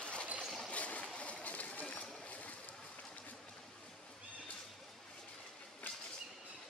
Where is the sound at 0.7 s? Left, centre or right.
Left.